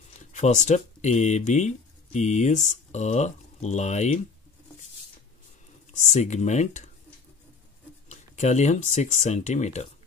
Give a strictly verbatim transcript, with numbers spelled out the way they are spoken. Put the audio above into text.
First step, A B is a line segment, क्या लिए हम? Six centimetre.